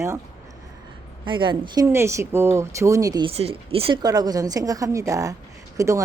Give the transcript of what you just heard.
하여간 힘내시고 좋은 일이 있을 거라고 저는 생각합니다. 그동안.